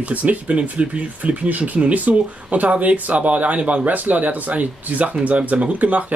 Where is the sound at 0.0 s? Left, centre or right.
Right.